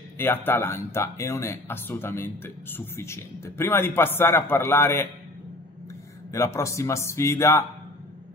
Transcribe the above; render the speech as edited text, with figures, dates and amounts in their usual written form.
E Atalanta, e non è assolutamente sufficiente. Prima di passare a parlare della prossima sfida,